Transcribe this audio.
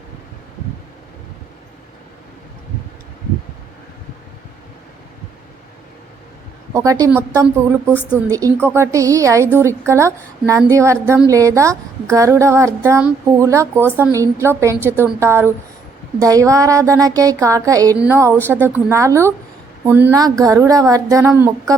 ఒకటి మొత్తం పూలు పూస్తుంది. ఇంకొకటి 5 రిక్కల నందివర్ధనం లేదా గరుడవర్ధనం పూల కోసం ఇంట్లో పెంచుతుంటారు. దైవారాధనకే కాక ఎన్నో ఔషధ గుణాలు ఉన్న గరుడ వర్ధనం మొక్క.